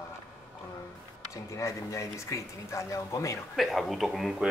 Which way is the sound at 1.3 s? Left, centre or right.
Left.